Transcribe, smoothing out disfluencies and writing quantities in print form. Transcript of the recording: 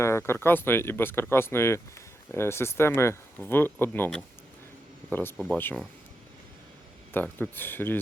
Каркасної і безкаркасної системи в одному. Зараз побачимо. Так, тут різні.